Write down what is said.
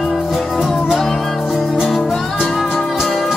Hurrah, hurrah.